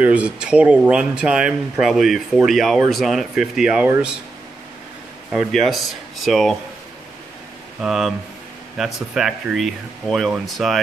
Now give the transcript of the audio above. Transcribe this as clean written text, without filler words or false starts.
There's a total run time, probably 40 hours on it, 50 hours, I would guess. So that's the factory oil inside.